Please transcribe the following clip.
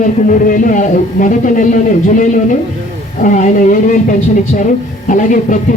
వరకు 3,000, మొదటి నెలలోనే జూలైలోనే ఆయన 7,000 పెన్షన్ ఇచ్చారు. అలాగే ప్రతి